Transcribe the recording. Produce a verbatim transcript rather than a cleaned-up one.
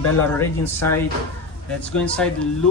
Bella are already inside. Let's go inside. Look.